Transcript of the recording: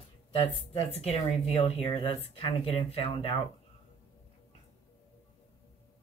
That's getting revealed here. That's kind of getting found out.